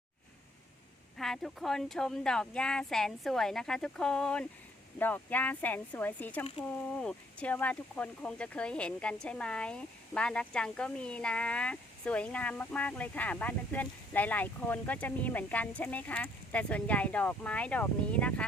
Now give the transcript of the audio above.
พาทุกคนชมดอกหญ้าแสนสวยนะคะ ทุกคน ดอกหญ้าแสนสวยสีชมพู เชื่อว่าทุกคนคงจะเคยเห็นกันใช่ไหม บ้านรักจังก็มีนะ สวยงามมากๆเลยค่ะ บ้านเพื่อนๆหลาย ๆ คนก็จะมีเหมือนกันใช่ไหมคะ แต่ส่วนใหญ่ดอกไม้ดอกนี้นะคะ